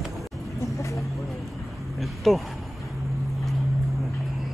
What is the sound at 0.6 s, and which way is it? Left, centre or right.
Vehicle, left.